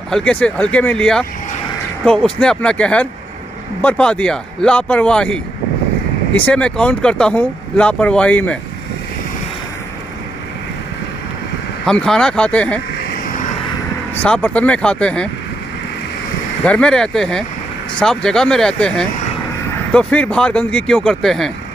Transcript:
हल्के से हल्के में लिया तो उसने अपना कहर बरपा दिया। लापरवाही, इसे मैं काउंट करता हूँ लापरवाही में। हम खाना खाते हैं, साफ बर्तन में खाते हैं, घर में रहते हैं, साफ जगह में रहते हैं, तो फिर बाहर गंदगी क्यों करते हैं?